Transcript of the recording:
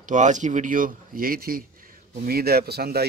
तो आज की वीडियो यही थी, उम्मीद है पसंद आई।